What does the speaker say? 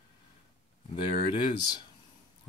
There it is.